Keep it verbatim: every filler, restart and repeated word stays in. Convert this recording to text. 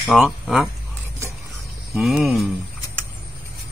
Đó, đó. Uhm.